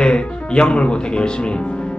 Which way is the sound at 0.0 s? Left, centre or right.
Left.